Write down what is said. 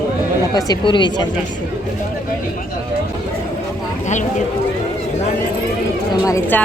અને પછી પૂર્વી ચા જઈશું. હાલો, તમારી ચા.